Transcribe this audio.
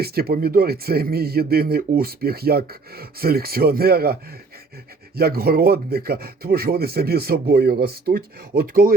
Помідори — це мій єдиний успіх як селекціонера, як городника, тому що вони самі собою ростуть. От коли